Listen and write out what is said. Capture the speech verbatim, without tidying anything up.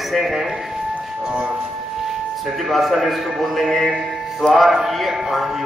ऐसे हैं और सिंधी भाषा में इसको बोल देंगे द्वार ये।